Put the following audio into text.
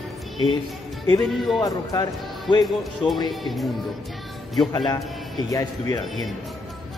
Es: he venido a arrojar fuego sobre el mundo, y ojalá que ya estuviera ardiendo.